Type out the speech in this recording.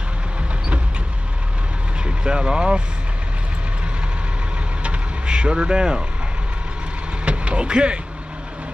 Take that off. Shut her down. Okay.